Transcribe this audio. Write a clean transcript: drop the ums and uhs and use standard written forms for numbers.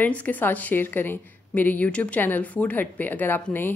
Friends के साथ share करें। मेरे YouTube channel food हट पे अगर आप नए।